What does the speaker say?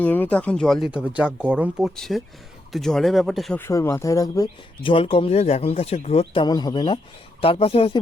নিয়মিত এখন জল দিতে হবে, যা গরম পড়ছে তো জলের ব্যাপারটা সবসময় মাথায় রাখবে। জল কম দিলে ড্রাগন গাছের গ্রোথ তেমন হবে না। তার পাশাপাশি।